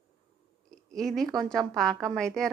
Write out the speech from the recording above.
ఇది కొంచెం పాకం అయితే.